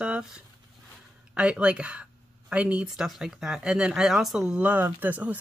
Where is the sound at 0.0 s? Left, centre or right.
Centre.